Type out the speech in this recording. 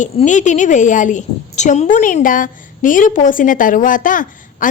నీటిని వేయాలి. చెంబు నిండా నీరు పోసిన తరువాత.